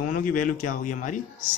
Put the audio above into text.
दोनों की वैल्यू क्या होगी हमारी?